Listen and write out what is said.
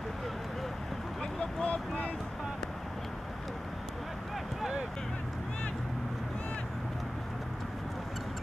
Bring the ball, please.